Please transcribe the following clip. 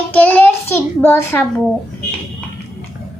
সাইকেলের সিট বসাবো।